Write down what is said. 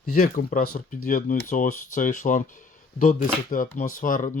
Є компресор, під'єднується ось цей шланг до 10 атмосфер.